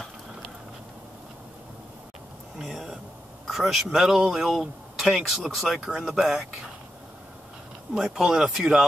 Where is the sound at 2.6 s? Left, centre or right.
Centre.